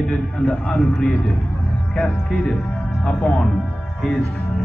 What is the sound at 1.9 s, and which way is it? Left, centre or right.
Music, centre.